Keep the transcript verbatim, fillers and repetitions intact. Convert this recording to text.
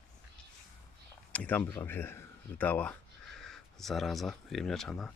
I tam by wam się wdała zaraza ziemniaczana.